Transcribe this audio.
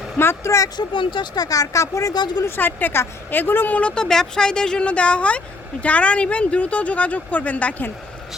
মাত্র 150 টাকা। আর কাপড়ের গজগুলো 60 টাকা। এগুলো মূলত ব্যবসায়ীদের জন্য দেওয়া হয়, যারা নেবেন দ্রুত যোগাযোগ করবেন। দেখেন।